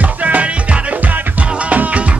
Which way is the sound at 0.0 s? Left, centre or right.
Right.